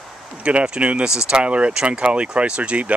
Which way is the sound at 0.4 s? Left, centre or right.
Right.